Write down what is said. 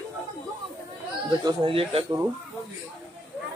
দেখতে পাচ্ছেন এই যে একটা গরু।